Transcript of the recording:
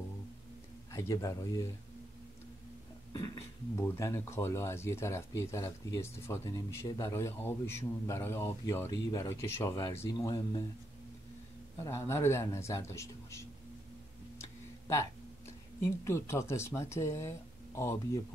اگه برای بردن کالا از یه طرف به یه طرف دیگه استفاده نمی‌شه، برای آبشون، برای آبیاری، برای کشاورزی مهمه. برای همه رو در نظر داشته باشیم. بعد این دو تا قسمت آبی.